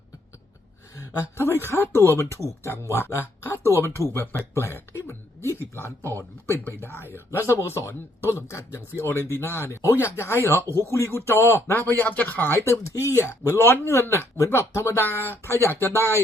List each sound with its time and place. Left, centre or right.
1.1 s speech: left
4.1 s speech: left
12.7 s speech: left